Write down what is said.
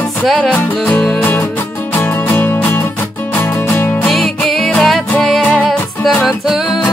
Szereplő, ígéret helyett temető.